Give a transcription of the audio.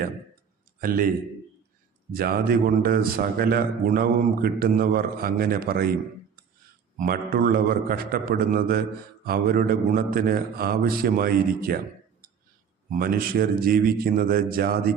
അല്ലേ? ജാതി കൊണ്ട് സകല ഗുണവും കിട്ടുന്നവർ അങ്ങനെ പറയും. മറ്റുള്ളവർ കഷ്ടപ്പെടുന്നത് അവരുടെ ഗുണത്തിന് ആവശ്യമായിരിക്കാം. മനുഷ്യർ ജീവിക്കുന്നത് ജാതി.